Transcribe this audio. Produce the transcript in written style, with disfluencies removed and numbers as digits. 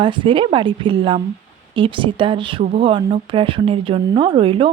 সেরে বাড়ি ফিরলাম। ঈপ্সিতার শুভ অন্নপ্রাশনের জন্য রইল।